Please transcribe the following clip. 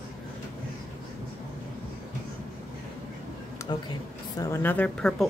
Okay, so another purple